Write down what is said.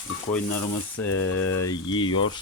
Koyunlarımız yiyor.